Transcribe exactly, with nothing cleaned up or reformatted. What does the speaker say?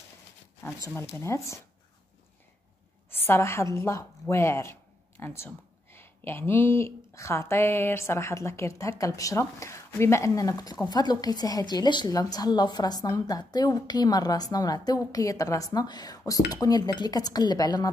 هانتوما البنات، الصراحة الله واعر، هانتوما يعني خطير صراحة الله كيرد هكا البشرة. وبما اننا قلت لكم في هذه الوقيته هذه علاش لا نتهلاو في راسنا ونعطيو قيمة لراسنا ونعطيو قيمة لراسنا. وصدقوني البنات اللي كتقلب على.